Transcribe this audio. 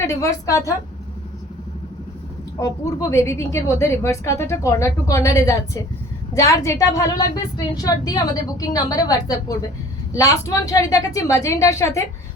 Reverse কাঁথা, অপূর্ব baby পিঙ্কের মধ্যে রিভার্স কাঁথাটা কর্নার টু কর্নারে যাচ্ছে। যার যেটা ভালো লাগবে স্ক্রিনশট দিয়ে আমাদের বুকিং নাম্বারে হোয়াটসঅ্যাপ করবে। লাস্ট ওয়ান শাড়ি দেখাচ্ছি ম্যাজেন্ডার সাথে।